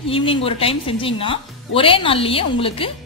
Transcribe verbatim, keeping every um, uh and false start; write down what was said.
Evening ஒரு time செஞ்சீங்கன்னா ஒரே நாள்லயே உங்களுக்கு.